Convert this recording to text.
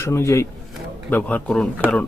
অনুযায়ী ব্যবহার করুন, কারণ।